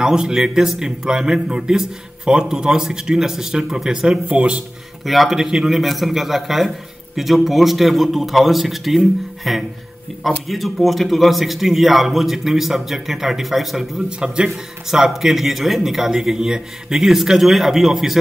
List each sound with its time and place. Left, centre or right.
0.0 s a man's voice: centre
4.3 s speech: right
5.0 s a man's voice: centre